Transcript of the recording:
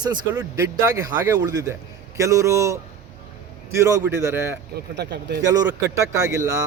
ಲೈಸೆನ್ಸ್ಗಳು dead ಆಗಿ ಹಾಗೆ ಉಳಿದಿದೆ. ಕೆಲವರು ತೀರೋಗ್ಬಿಟ್ಟಿದ್ದಾರೆ, ಕೆಲವರು ಕಟ್ಟಕ್ಕಾಗಿಲ್ಲ.